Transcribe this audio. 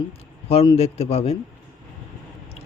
Form দেখতে পাবেন।